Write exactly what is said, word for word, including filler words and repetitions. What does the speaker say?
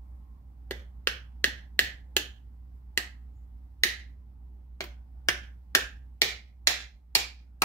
(no speech)